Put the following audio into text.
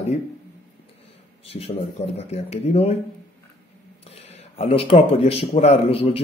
Si sono ricordati anche di noi, allo scopo di assicurare lo svolgimento.